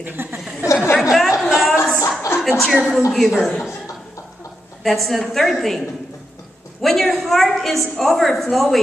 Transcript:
For God loves a cheerful giver. That's the third thing. When your heart is overflowing,